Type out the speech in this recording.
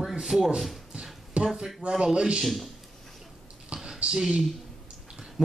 Bring forth perfect revelation. See,